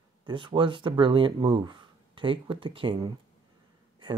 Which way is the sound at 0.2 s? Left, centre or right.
Centre.